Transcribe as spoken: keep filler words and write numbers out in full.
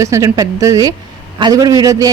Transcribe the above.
చూడండి పెద్దది, అది కూడా వీడియో.